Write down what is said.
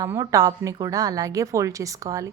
టాప్ని కూడా అలాగే ఫోల్డ్ చేసుకోవాలి.